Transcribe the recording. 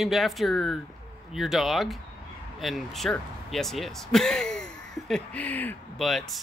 Named after your dog, and sure, yes he is. But